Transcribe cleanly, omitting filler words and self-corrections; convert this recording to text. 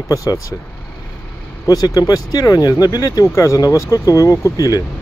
Компостации. После компостирования на билете указано, во сколько вы его купили.